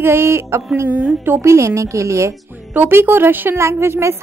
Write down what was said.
गई अपनी टोपी लेने के लिए। टोपी को रशियन लैंग्वेज में।